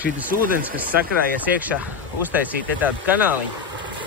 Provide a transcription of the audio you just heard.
Šitas ūdens, kas sakrājies iekšā, uztaisīt te tādu kanāliņu.